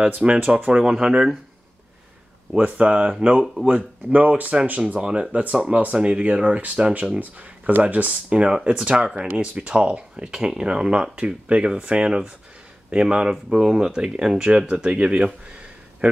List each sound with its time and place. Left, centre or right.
0.0 s speech: right
0.9 s speech: centre
2.6 s speech: right